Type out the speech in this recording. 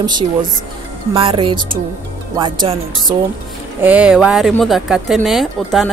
She was married to Wa Janet. So warĩ mũthaka tene ũtana.